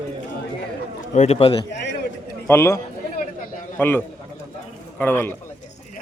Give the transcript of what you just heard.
110. పళ్ళు పళ్ళు కడవళ్ళు.